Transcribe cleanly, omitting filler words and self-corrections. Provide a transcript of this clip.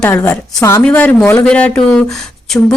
తాళ్వారు. స్వామివారి మూల విరాటు చుంబు.